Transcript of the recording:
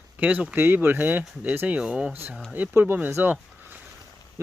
계속 대입을 해 내세요. 자, 잎을 보면서.